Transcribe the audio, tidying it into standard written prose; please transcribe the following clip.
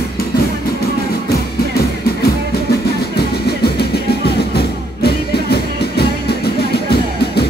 Sohan Kumar of class 10 and also the captain of St. Xavier High, very proudly carrying the tricolor.